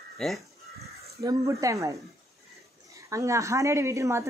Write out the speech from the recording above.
Rambutan വയൽ. അങ്ങ് അഹാനയുടെ വീട്ടിൽ മാത്രം.